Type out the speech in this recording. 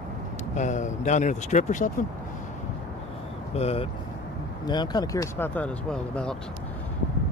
Down near the Strip or something. But yeah, I'm kind of curious about that as well, about